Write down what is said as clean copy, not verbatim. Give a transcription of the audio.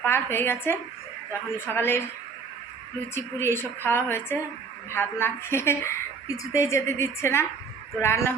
পার হয়ে গেছে। তো এখন সকালে লুচি পুরি এইসব খাওয়া হয়েছে, ভাত না খেয়ে কিছুতেই যেতে দিচ্ছে না। তো রান্না।